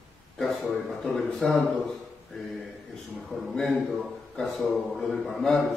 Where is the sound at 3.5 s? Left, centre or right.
Centre.